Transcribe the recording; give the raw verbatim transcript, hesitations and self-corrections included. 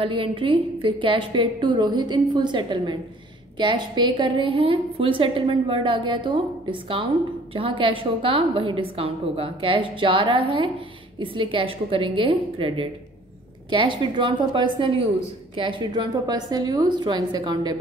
वाली एंट्री। फिर cash paid to Rohit in full settlement, cash pay कर रहे हैं, full settlement word आ गया तो डिस्काउंट, जहां कैश होगा वहीं डिस्काउंट होगा, कैश जा रहा है इसलिए कैश को करेंगे credit. Cash withdrawn for personal use, cash withdrawn for personal use, drawings account debit.